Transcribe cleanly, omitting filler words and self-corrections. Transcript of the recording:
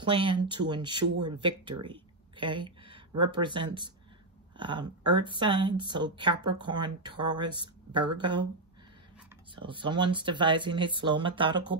Plan to ensure victory, okay? Represents earth signs, so Capricorn, Taurus, Virgo. So someone's devising a slow, methodical